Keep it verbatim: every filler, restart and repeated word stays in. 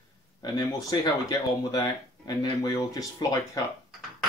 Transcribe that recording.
And then we'll see how we get on with that, and then we'll just fly cut.